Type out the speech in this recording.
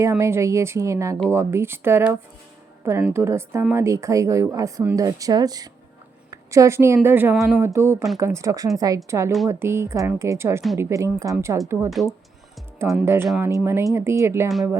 અમે જઈએ છીએ નાગોઆ બીચ તરફ, પરંતુ રસ્તામાં દેખાઈ ગયું આ સુંદર ચર્ચ. ચર્ચની અંદર જવાનું હતું, પણ કન્સ્ટ્રક્શન સાઇટ ચાલુ હતી, કારણ કે ચર્ચનું રિપેરિંગ કામ ચાલતું હતું, તો અંદર જવાની મનાઈ હતી, એટલે અમે બસ.